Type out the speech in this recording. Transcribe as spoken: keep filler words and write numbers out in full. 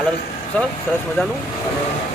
સરસ સરસ મજાનું અને.